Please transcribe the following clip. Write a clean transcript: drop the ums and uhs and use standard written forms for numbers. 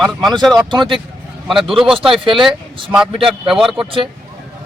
মানুষের অর্থনৈতিক মানে দুরবস্থায় ফেলে স্মার্ট মিটার ব্যবহার করছে।